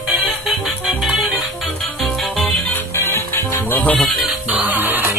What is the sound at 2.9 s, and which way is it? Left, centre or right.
Music, left.